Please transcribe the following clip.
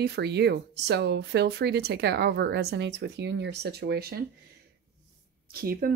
For you. So feel free to take it however it resonates with you in your situation. Keep in